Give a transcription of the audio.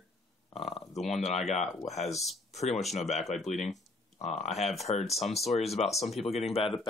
The one that I got has pretty much no backlight bleeding. I have heard some stories about some people getting bad